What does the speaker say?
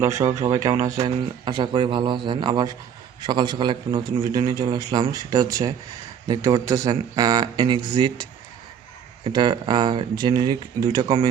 দর্শক সবাই কেমন আছেন? আশা করি ভালো আছেন। আবার সকাল সকাল একটা নতুন ভিডিও নিয়ে চলে আসলাম। সেটা হচ্ছে দেখতে পারতেছেন এনএক্সিট, এটা জেনেরিক দুইটা।